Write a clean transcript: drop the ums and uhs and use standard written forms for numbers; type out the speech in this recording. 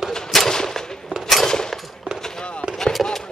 Black copper.